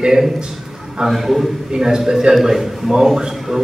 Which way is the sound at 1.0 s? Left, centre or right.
Centre.